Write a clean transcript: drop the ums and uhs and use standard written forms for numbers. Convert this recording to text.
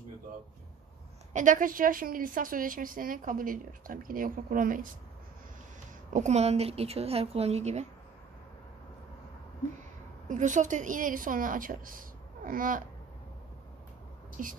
Dağıtmıyor. Evet arkadaşlar, şimdi lisans sözleşmesini kabul ediyoruz. Tabii ki de, yoksa kuramayız. Okumadan direkt geçiyoruz her kullanıcı gibi. Microsoft ileri sonra açarız. Ama.